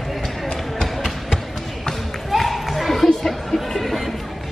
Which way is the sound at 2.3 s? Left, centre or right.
Centre.